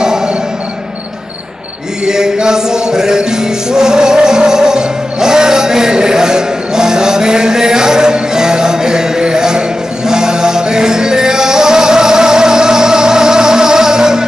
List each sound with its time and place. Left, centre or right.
2.0 s music: right